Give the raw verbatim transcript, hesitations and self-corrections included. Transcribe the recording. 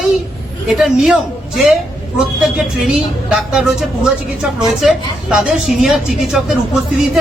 এটা নিয়ম যে প্রত্যেক যে ট্রেনি ডাক্তার রয়েছে, পড়ুয়া চিকিৎসক রয়েছে, তাদের সিনিয়র চিকিৎসকদের উপস্থিতিতে।